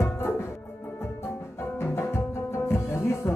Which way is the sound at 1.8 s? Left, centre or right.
Left.